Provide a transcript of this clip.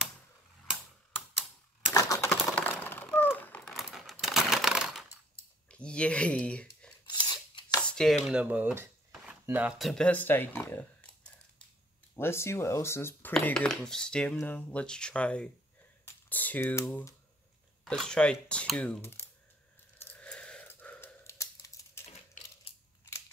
Yay! Stamina mode. Not the best idea. Let's see what else is pretty good with stamina. Let's try two. Let's try two.